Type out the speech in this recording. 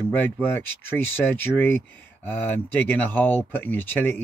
Roadworks, tree surgery, digging a hole, putting utility